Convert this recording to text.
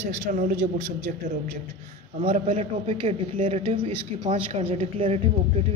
Extra knowledge about subject और object. हमारा पहला टॉपिक है डिक्लेरेटिव। इसकी पांच काइंड्स है: डिक्लेरेटिव, ऑप्टेटिव।